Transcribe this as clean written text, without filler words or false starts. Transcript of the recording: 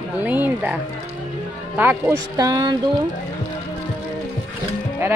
Linda. Tá custando.